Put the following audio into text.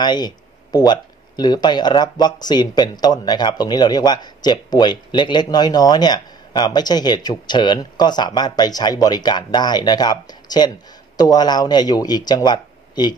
อปวดหรือไปรับวัคซีนเป็นต้นนะครับ ตรงนี้เราเรียกว่าเจ็บป่วยเล็กๆน้อยๆเนี่ยไม่ใช่เหตุฉุกเฉินก็สามารถไปใช้บริการได้นะครับ เช่นตัวเราเนี่ยอยู่อีกจังหวัดอีก